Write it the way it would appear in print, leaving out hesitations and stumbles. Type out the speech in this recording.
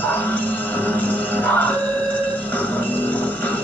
(no speech)